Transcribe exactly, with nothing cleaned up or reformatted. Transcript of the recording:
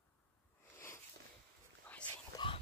Ai siitä.